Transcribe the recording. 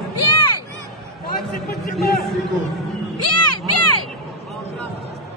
Бей! Бей, бей!